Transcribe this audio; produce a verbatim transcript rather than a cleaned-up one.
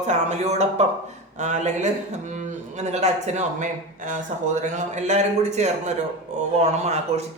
ഫാമിലിയോടൊപ്പം അല്ലെങ്കിൽ നിങ്ങളുടെ അച്ഛനും അമ്മയും സഹോദരങ്ങളും എല്ലാവരും കൂടി ചേർന്നൊരു ഓണം ആഘോഷിക്കുക.